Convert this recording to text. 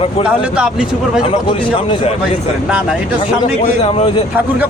তাহলে তো আপনি সুপারভাইজার আমরা করি কতদিন সামনে যাই, ঠিক আছে? করেন? না না, এটা সামনে গিয়ে আমরা ওই যে ঠাকুরগাঁও।